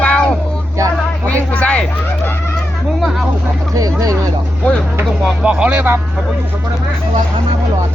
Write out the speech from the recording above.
บ่าว จ้ะ ผู้หญิงผู้ชาย มึงมาเอา เท่เท่หน่อยดอก โอ้ย บ่ต้องบอก บอกเขาเลยว่าเขาบ่อยู่ เขาบ่ได้มา เพราะว่าเขามาบ่หลอด